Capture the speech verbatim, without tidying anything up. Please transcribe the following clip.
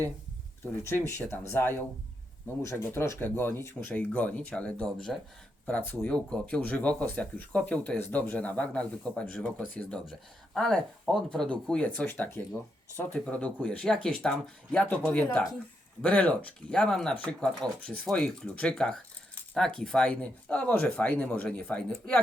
Który czymś się tam zajął. No muszę go troszkę gonić, muszę ich gonić, ale dobrze. Pracują, kopią. Żywokost jak już kopią, to jest dobrze na bagnach, wykopać żywokost jest dobrze. Ale on produkuje coś takiego. Co ty produkujesz? Jakieś tam, ja to powiem Breloki. Tak, breloczki. Ja mam na przykład, o, przy swoich kluczykach taki fajny, no może fajny, może nie fajny. Jak